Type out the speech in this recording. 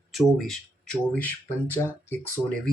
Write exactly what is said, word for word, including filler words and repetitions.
ચોવીસ, ચોવીસ પંચા એકસો ને વીસ.